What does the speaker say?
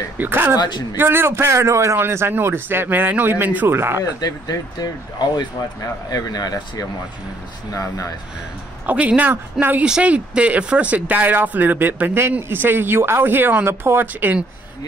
You're kind of watching me. You're a little paranoid on this. I noticed that, man. I know you've been through a lot. Yeah, they're always watching me. Every night I see them watching me. It's not nice, man. Okay, now you say that at first it died off a little bit, but then you say you out here on the porch and.